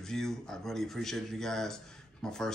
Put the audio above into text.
Review. I really appreciate you guys. My first.